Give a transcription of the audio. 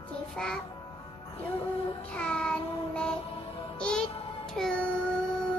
Give up. You can make it too.